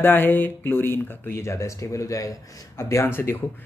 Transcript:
है क्लोरीन का, तो ये ज़्यादा स्टेबल हो जाएगा। अब ध्यान से देखो।